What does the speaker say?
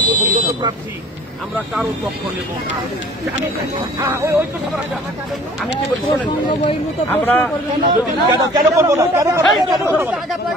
ব্যক্তিগত প্রার্থী, আমরা কারো পক্ষ নেব না। আমি কি বলছি শোনেন, আমরা যদি কেন করবো না? কেন করবো না?